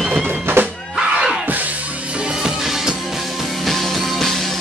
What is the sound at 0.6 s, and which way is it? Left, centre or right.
Music, right.